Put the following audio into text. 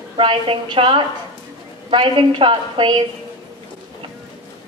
Rising trot. Rising trot, please.